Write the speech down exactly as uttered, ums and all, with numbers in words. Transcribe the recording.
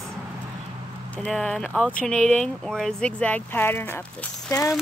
Then an alternating or a zigzag pattern up the stem.